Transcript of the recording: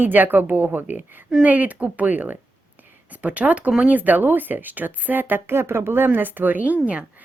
Дяка Богові, не відкупили. Спочатку мені здалося, що це таке проблемне створіння.